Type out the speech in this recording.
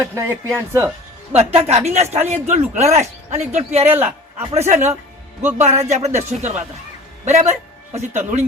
ને એક પેન્ટ છે. બધા કાઢી નાખ, ખાલી એક જોડ લુકડા રાખ અને એક જોડ પહેરેલા. આપણે છે ને ગોગ મહારાજ આપણે દર્શન કરવા હતા, બરાબર? પછી તનુડી.